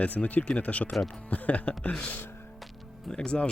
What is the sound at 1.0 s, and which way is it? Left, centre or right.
Speech, centre.